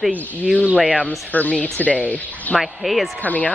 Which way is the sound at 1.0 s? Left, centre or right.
Left.